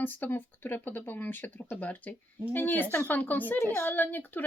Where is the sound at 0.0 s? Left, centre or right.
Left.